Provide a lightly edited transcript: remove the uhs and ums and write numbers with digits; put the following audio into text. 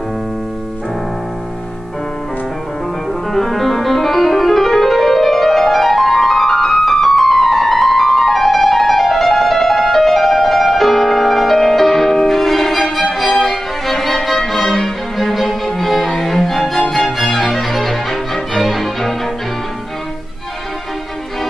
(no speech)